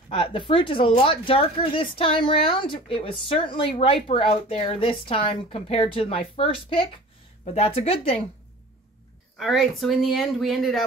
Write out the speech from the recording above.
The fruit is a lot darker this time round. It was certainly riper out there this time compared to my first pick, but that's a good thing. All right, so in the end, we ended up